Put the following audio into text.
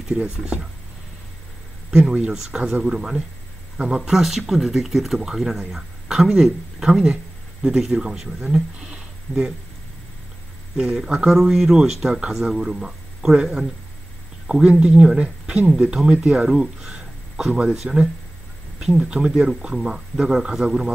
てるやつですよ。Pinwheels、風車ね。あ、まあ、プラスチックでできてるとも限らないや。紙ね、でできてるかもしれませんね。で、明るい色をした風車。これ、語源的にはね、ピンで留めてある車ですよね。ピンで留めてある車。だから風車。